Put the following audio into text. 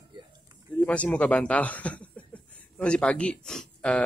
Jadi masih muka bantal. Masih pagi.